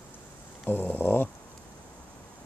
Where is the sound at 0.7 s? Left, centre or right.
Left.